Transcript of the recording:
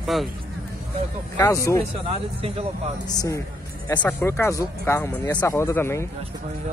Mano, casou. Impressionado de ser envelopado. Sim. Essa cor casou com o carro, mano. E essa roda também. Eu acho que eu vou.